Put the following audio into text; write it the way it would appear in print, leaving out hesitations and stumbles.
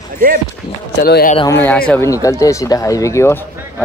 चलो यार हम यहाँ से अभी निकलते हैं सीधा हाईवे की ओर।